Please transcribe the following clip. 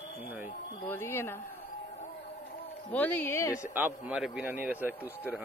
नहीं। बोलिए ना, बोलिए। जैसे आप हमारे बिना नहीं रह सकते, उस तरह।